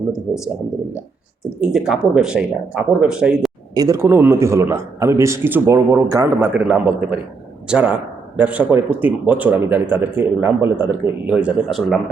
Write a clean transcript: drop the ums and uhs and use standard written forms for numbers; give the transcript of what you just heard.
উন্নতি হয়েছে আলহামদুলিল্লাহ। কিন্তু এই যে কাপড় ব্যবসায়ীরা, এদের কোনো উন্নতি হলো না। আমি বেশ কিছু বড় বড় গ্র্যান্ড মার্কেটের নাম বলতে পারি, যারা ব্যবসা করে প্রতি বছর, আমি জানি তাদেরকে, নাম বললে তাদেরকে ইয়ে হয়ে যাবে, আসলে নামটা।